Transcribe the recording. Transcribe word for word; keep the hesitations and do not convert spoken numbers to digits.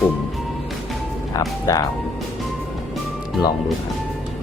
ปุ่ม up down ลองดูครับ